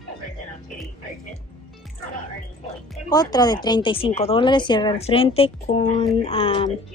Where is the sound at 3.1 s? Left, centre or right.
Centre.